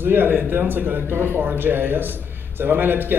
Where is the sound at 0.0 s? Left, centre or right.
Right.